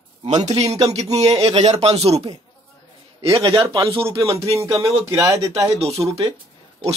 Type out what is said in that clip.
Monthly income कितनी है? 1500 रुपए। 1500 रुपए मंथली इनकम है। वो किराया देता है 200 रुपए और।